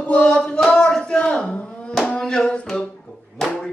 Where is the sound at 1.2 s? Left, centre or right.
Left.